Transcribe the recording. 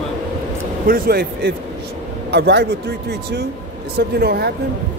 Put it this way, if I ride with 332, if something don't happen,